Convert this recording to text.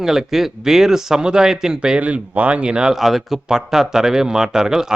வேறு சமுதாயத்தின் பெயரில் வாங்கினால் அதற்கு பட்டா தரவே மாட்டார்கள்.